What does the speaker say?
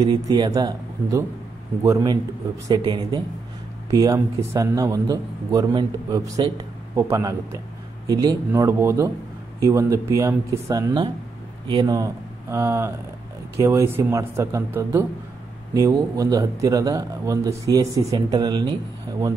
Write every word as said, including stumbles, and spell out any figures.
ಈ ರೀತಿಯಾದ ಒಂದು ಗೋರ್ಮೆಂಟ್ ವೆಬ್ಸೈಟ್ ಏನಿದೆ, ಪಿ ಎಮ್ ಕಿಸಾನ್ನ ಒಂದು government website open ಆಗುತ್ತೆ. ಇಲ್ಲಿ ನೋಡ್ಬೋದು, ಈ ಒಂದು ಪಿ ಎಮ್ ಕಿಸಾನ್ನ ಏನು K Y C ಮಾಡಿಸ್ತಕ್ಕಂಥದ್ದು ನೀವು ಒಂದು ಹತ್ತಿರದ ಒಂದು C S C ಸೆಂಟರಲ್ಲಿ ಒಂದು.